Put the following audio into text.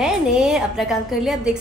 मैंने अपना काम कर लिया, अब देख।